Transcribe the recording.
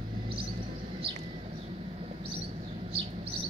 (no speech)